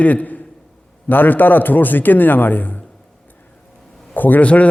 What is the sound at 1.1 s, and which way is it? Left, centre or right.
A man's voice, left.